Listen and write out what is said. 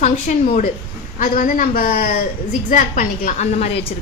Function mode, அது வந்து நம்ம ஜிக்ஸாக் பண்ணிக்கலாம், அந்த மாதிரி வச்சுருக்கேன்.